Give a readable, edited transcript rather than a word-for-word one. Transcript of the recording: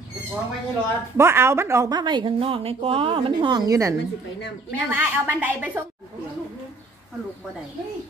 ของไม่หลอด บ่เอา มันออกมาไว้ข้างนอกในกอ มันฮ้องอยู่นั่น มันสิไปนำ แม่ว่าเอาบันไดไปส่ง เขาลุกบ่ได้